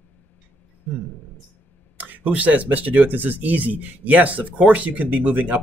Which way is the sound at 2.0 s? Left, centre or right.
Right.